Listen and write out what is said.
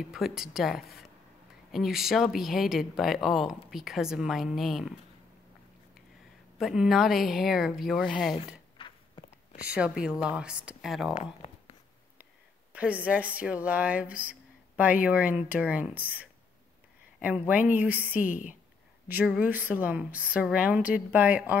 Put to death, and you shall be hated by all because of my name. But not a hair of your head shall be lost at all. Possess your lives by your endurance. And when you see Jerusalem surrounded by